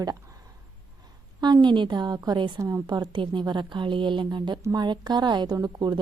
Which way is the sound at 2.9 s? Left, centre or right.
Right.